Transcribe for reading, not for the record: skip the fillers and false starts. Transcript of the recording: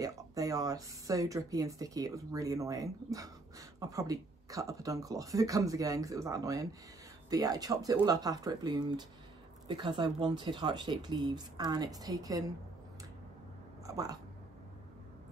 They are so drippy and sticky, it was really annoying. I'll probably cut a peduncle off if it comes again because it was that annoying. But yeah, I chopped it all up after it bloomed because I wanted heart-shaped leaves, and it's taken, well,